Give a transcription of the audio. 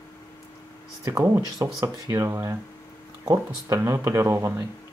Стекло у часов сапфировое, корпус стальной полированный.